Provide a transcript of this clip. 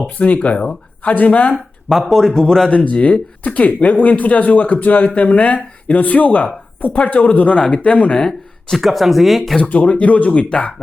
없으니까요. 하지만 맞벌이 부부라든지 특히 외국인 투자 수요가 급증하기 때문에 이런 수요가 폭발적으로 늘어나기 때문에 집값 상승이 계속적으로 이루어지고 있다.